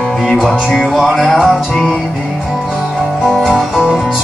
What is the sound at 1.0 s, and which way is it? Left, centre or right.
Music, centre.